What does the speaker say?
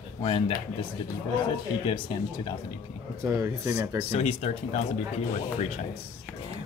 When this is Digiboosted, he gives him 2,000 DP. So he's sitting at 13. So he's 13,000 DP with 3 checks.